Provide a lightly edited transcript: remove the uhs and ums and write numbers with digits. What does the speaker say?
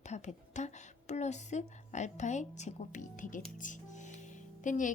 알파 베타 플러스 알파의 제곱이 되겠지. 됐니?